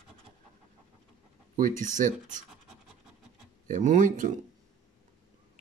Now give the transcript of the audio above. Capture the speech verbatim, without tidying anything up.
oito e sete é muito.